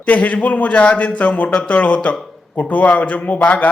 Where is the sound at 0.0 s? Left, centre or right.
Left.